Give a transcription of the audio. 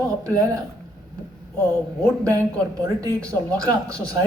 आपल्या vote bank or politics or लोकांक, society.